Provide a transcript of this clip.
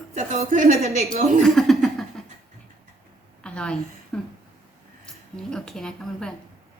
จะโตขึ้นหรือจะเด็กลง อร่อย นี่โอเคนะคะเพื่อนๆ